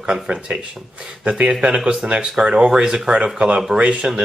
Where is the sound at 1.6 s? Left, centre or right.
Right.